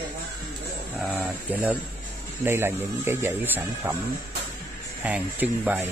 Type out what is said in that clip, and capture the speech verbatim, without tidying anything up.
à, Chợ Lớn. Đây là những cái dãy sản phẩm hàng trưng bày.